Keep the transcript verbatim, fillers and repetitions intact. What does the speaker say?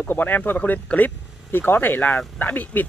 Của bọn em thôi và không lên clip thì có thể là đã bị bịt.